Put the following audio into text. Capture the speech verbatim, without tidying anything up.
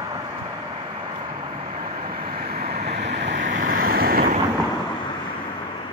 (no speech)